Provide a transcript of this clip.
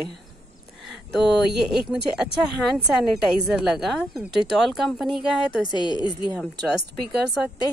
तो ये एक मुझे अच्छा हैंड सैनिटाइज़र लगा, डेटॉल कंपनी का है, तो इसे इजली हम ट्रस्ट भी कर सकते।